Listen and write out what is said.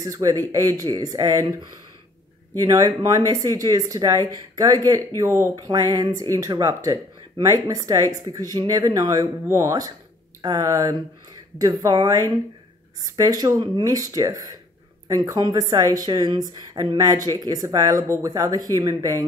Is where the edge is. And, you know, my message is today, go get your plans interrupted. Make mistakes, because you never know what divine special mischief and conversations and magic is available with other human beings.